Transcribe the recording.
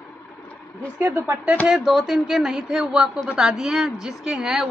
जिसके दुपट्टे थे 2-3 के नहीं थे वो आपको बता दिए हैं, जिसके हैं।